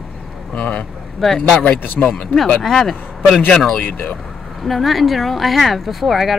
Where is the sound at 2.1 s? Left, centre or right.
Left.